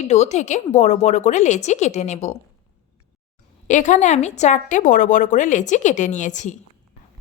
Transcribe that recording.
Do থেকে বড় বড় করে লেচি কেটে নেব। এখানে আমি 4টে বড় বড় করে লেচি কেটে নিয়েছি।